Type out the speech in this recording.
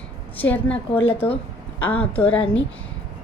చేర్న కోళ్ళతో ఆ తోరాన్ని.